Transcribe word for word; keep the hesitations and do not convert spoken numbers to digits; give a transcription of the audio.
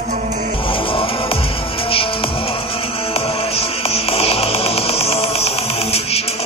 (no speech)